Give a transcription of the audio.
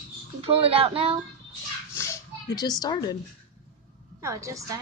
You pull it out now? It just started. No, it just started.